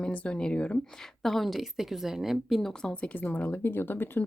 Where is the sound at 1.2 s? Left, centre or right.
Centre.